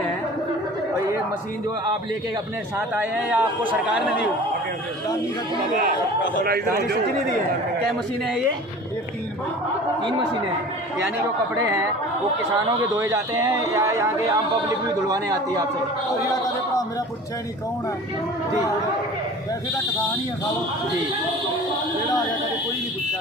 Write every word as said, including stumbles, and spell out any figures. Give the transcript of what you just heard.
और ये मशीन जो आप लेके अपने साथ आए हैं या आपको सरकार ने दी? दानी सच्ची नहीं दी है। क्या मशीनें हैं ये? ये तीन। तीन मशीनें हैं। यानी जो कपड़े हैं वो किसानों के धोए जाते हैं या यहाँ के आम पब्लिक भी धुलवाने आती है आपसे? कदे भरा मेरा पूछा नहीं कौन है जी। वैसे तो किसान ही है सब जी। जेड़ा आ गया कदे कोई नहीं पूछा।